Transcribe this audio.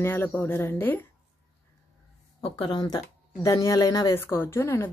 ధనియాల పౌడర్ అండి, ఒక్క రొంత ధనియాలైనా వేసుకోవచ్చు. నేను.